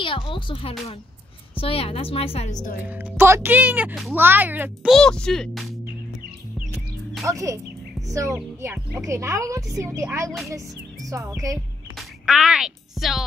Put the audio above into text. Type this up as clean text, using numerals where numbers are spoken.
Also had run. So yeah, that's my side of the story. Fucking liar! That's bullshit! Okay, so yeah. Okay, now we're going to see what the eyewitness saw, okay? Alright, so.